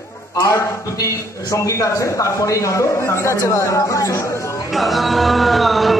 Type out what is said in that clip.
আর দুটি সঙ্গীত আছে, তারপরেই নাটক।